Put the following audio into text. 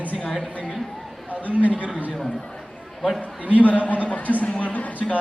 ആയിട്ടുണ്ടെങ്കിൽ അതും എനിക്കൊരു വിജയമാണ്. ബട്ട് ഇനി വരാൻ പോകുന്ന കുറച്ച് സിനിമകളിൽ കുറച്ച്.